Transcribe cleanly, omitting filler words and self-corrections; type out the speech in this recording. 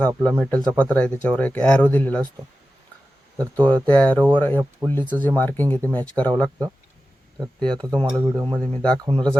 आपला मेटलचा पत्रा आहे, त्याच्यावर एक ॲरो दिलेला असतो. तर तो त्या ॲरोवर या पुल्लीचं जे मार्किंग आहे ते मॅच करावं लागतं. तर ते आता तुम्हाला व्हिडिओमध्ये मी दाखवणारच.